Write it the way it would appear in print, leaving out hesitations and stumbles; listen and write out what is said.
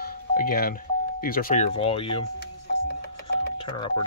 Again, these are for your volume. Turn her up or